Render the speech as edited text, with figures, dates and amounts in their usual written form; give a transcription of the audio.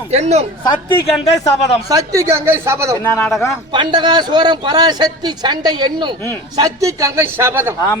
என்னும் சக்தி கங்கை சபதம். சக்தி கங்கை சபதம். என்ன நாடகம்? பண்டகாசுரம் பராசக்தி சண்டை என்னும் சக்தி கங்கை சபதம். ஆமா.